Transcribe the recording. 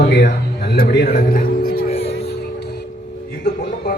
ஐயா, நல்லபடியா நடக்குது. இந்த பொண்ணை.